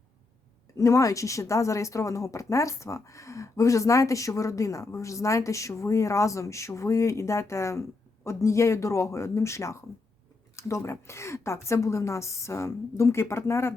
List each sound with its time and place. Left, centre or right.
0.8 s speech: left